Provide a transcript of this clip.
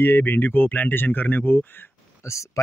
ये भिंडी को प्लांटेशन करने को।